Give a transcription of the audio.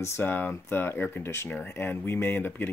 The air conditioner, and we may end up getting